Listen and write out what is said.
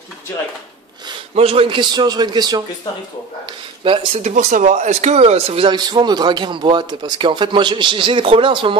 Direct. Moi, j'aurais une question, j'aurais une question. Qu'est-ce qui t'arrive, toi? Bah, c'était pour savoir, est-ce que ça vous arrive souvent de draguer en boîte? Parce qu'en fait, moi, j'ai des problèmes en ce moment.